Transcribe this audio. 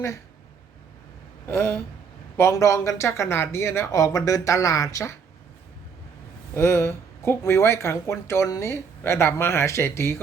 นะ ปองดองกันสักขนาดนี้นะออกมาเดินตลาดซะ คุกมีไว้ขังคนจนนี่ระดับมหาเศรษฐี